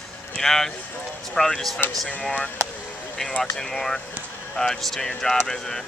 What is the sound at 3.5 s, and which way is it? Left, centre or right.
Speech, centre.